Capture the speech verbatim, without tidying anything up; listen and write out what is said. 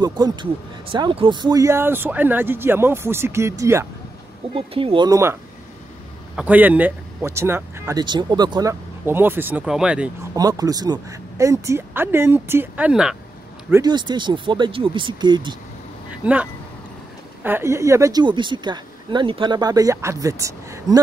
Akwantuo saa nkurɔfoɔ yi ara nso ɛna agyegye amanfoɔ sika edi a wobɛpin wɔnom a akɔyɛ nnɛ, ɔkyena adekye wobɛkɔ na wɔn office no koraa wɔn ayɛ den, wɔn aclose no. Nti adɛn nti ɛna radio station foɔ bɛgye obi sika edi na yɛbɛgye obi sika na nipa no ba bɛyɛ advert na?